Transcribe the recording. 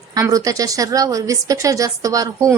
अमृताच्या शरीरावर 20पेक्षा जास्त वार होऊन.